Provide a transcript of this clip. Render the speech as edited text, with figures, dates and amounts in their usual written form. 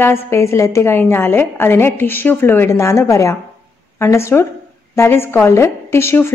സ്പേസിൽ എത്തിക്കഴിഞ്ഞാൽ അതിനെ ടിഷ്യൂ ഫ്ലൂയിഡ് എന്നാണ് പറയാം. Understood? That is called tissue.